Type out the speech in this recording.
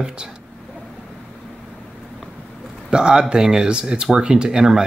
The odd thing is it's working to enter my